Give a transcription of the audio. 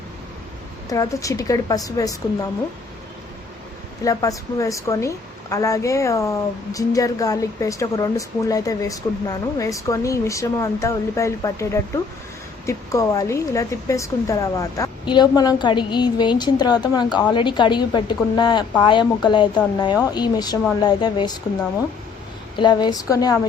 తర్వాత చిటికెడు పసుపు వేసుకుందాము. ఇలా పసుపు వేసుకొని అలాగే ginger garlic paste ఒక 2 స్పూన్లు అయితే వేసుకుంటున్నాను. వేసుకొని ఈ మిశ్రమం అంతా ఉల్లిపాయలు పట్టేటట్టు తిప్పుకోవాలి. ఇలా తిప్పేసుకున్న తర్వాత ఈలోపు మనం కడిగి వేయించిన తర్వాత మనం ఆల్రెడీ కడిగి పెట్టుకున్న పాయ ముక్కలు అయితే ఉన్నాయో ఈ మిశ్రమంలో అయితే వేసుకుందాము. ఇలా వేసుకొని ఆ